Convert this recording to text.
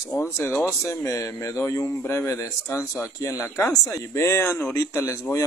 11, 12 me doy un breve descanso aquí en la casa. Y vean, ahorita les voy a